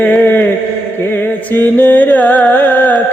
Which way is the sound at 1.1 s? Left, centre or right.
Left.